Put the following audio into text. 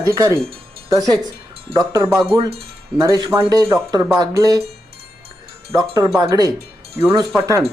अधिकारी तसेच doctor Bagul, Naresh Mande, doctor Bagle, doctor Bagade, Yunus Pathan.